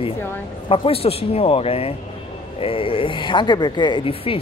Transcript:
Ma questo signore, anche perché è difficile.